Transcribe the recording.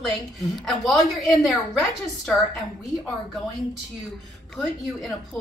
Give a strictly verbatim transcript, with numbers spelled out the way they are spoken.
Link. Mm-hmm. And while you're in there, register, and we are going to put you in a pool.